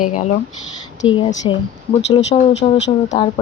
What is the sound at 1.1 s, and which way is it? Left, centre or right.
Speech, centre.